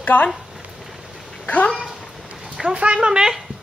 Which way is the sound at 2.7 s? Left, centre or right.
Right.